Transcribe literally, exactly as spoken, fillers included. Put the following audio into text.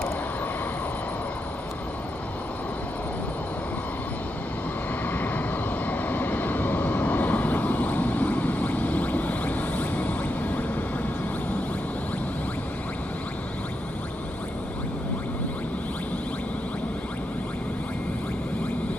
(no speech)